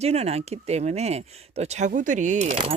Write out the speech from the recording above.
않기 때문에 또 자구들이 안